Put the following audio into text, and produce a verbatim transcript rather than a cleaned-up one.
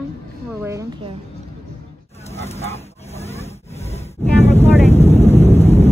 We're waiting here. Okay, I'm recording.